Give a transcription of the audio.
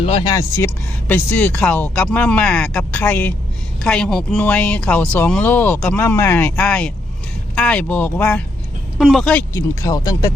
150ไปซื้อข้าวกับมาม่ากับไข่ไข่6หน่วยข้าว2 โลกับมาม่าให้อ้าย อ้ายบอกว่า มันบ่เคยกินข้าวตั้งแต่